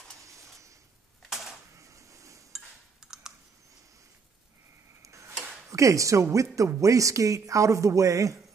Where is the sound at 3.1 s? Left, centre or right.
Centre.